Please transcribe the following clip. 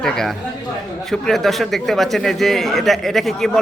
টাকা। সুপ্রিয় দর্শক দেখতে পাচ্ছেন এই যে এটাকে কি বলে?